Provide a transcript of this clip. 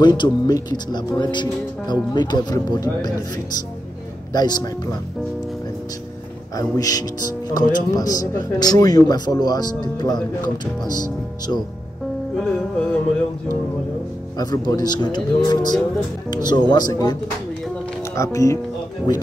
Going to make it laboratory that will make everybody benefit. That is my plan, and I wish it come to pass. Through you, my followers, the plan will come to pass. So everybody is going to benefit. So once again, happy week.